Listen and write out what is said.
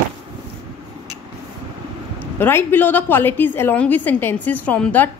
Write below the qualities along with sentences from the